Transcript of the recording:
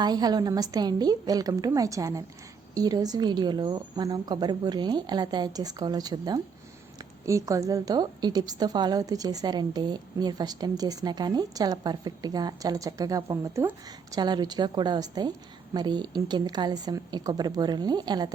Hi, hello, నమస్తే అండి. Welcome to my channel. ఈరోజు వీడియోలో మనం కొబ్బరి బూరెల్ని ఎలా తయారు చేసుకోవాలో చూద్దాం. ఈ కొలతలతో, ఈ టిప్స్తో ఫాలో అవుతూ చేశారంటే మీరు ఫస్ట్ టైం చేసినా కానీ చాలా పర్ఫెక్ట్గా, చాలా చక్కగా పొంగుతూ చాలా రుచిగా కూడా వస్తాయి. మరి ఇంకెందుకు ఆలస్యం, ఈ కొబ్బరి బూరెల్ని ఎలా